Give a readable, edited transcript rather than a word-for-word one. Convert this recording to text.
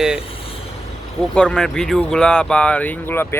কুকর্মের ভিডিওগুলা বা রিংগুলা।